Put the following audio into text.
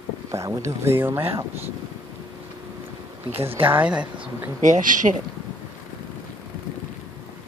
But I will do a video in my house. Because guys, I saw some creepy ass shit.